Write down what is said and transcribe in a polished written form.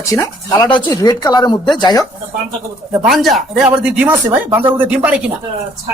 না, কালারটা হচ্ছে রেড কালারের মধ্যে। যাই হোক, এটা বাঞ্জা, এটা আবার ডিম আছে ভাই, বাঞ্জার মধ্যে ডিম পারে কিনা?